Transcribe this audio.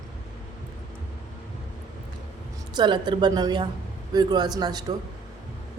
चला तर बनवूया वेगळाच नाश्तो.